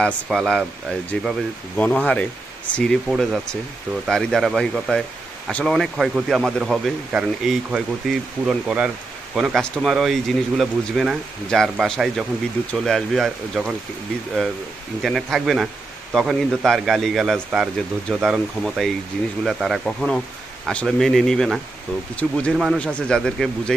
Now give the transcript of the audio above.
গাছপালা যেভাবে গণহারে ছিঁড়ে পড়ে যাচ্ছে, তো তারই ধারাবাহিকতায় আসলে অনেক ক্ষয়ক্ষতি আমাদের হবে। কারণ এই ক্ষয়ক্ষতি পূরণ করার কোনো কাস্টমারও এই জিনিসগুলো বুঝবে না। যার বাসায় যখন বিদ্যুৎ চলে আসবে আর যখন ইন্টারনেট থাকবে না, তখন কিন্তু তার গালিগালাজ, তার যে ধৈর্য ধারণ ক্ষমতা, এই জিনিসগুলো তারা কখনো আসলে মেনে নিবে না। তো কিছু বুঝের মানুষ আছে যাদেরকে বুঝাই।